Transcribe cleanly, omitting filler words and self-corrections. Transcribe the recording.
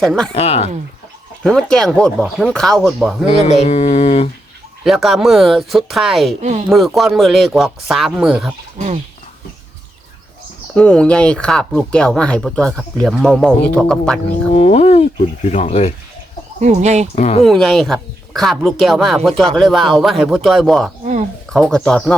ซั่นมา หรือมันแจ้งโพดบ่ หรือมันขาวโพดบ่ หรือจั่งใด แล้วก็มื้อสุดท้าย มื้อก่อนมื้อเลขออกสามมื้อครับ งูใหญ่คาบลูกแก้วมาให้พ่อจ้อยครับ เหลี่ยมเมาๆ อยู่ทั่วกำปั้นนี่ครับ โอ้ย คุณพี่น้องเอ้ย งูใหญ่ งูใหญ่ครับ คาบลูกแก้วมา พ่อจ้อยก็เลยว่าเอามาให้พ่อจ้อยบ่ เขาก็ตอดเงา